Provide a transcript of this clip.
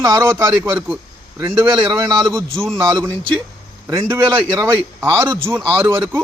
6వ తారీఖు వరకు 2024 జూన్ 4 నుంచి 2026 జూన్ 6 వరకు.